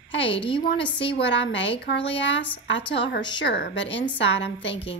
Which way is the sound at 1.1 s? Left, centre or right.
Left.